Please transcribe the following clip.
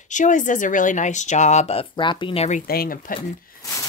She always does a really nice job of wrapping everything and putting